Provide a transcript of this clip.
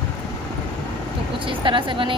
तो कुछ इस तरह से बनेंगे।